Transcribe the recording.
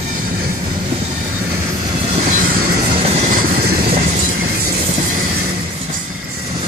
(no speech)